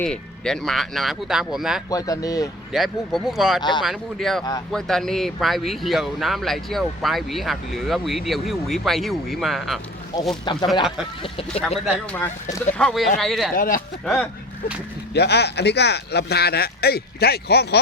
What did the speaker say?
เดี๋ยวหมาพูดตามผมนะ กล้วยตานี เดี๋ยวให้พูดผมพูดก่อนเดี๋ยวหมาพูดเดียว อ่ะ กล้วยตานีปลายหวีเหี่ยวน้ำไหลเชี่ยวปลายหวีหักเหลือหวีเดียวหิ้วหวีไปหิ้วหวีมาอ่ะ โอ้โหจำไม่ได้ จำไม่ได้ก็มาจะเข้าไปยังไงเนี่ย เดี๋ยวนะ ฮะ เดี๋ยวอ่ะอันนี้ก็รับทานนะเอ้ยไม่ใช่ของ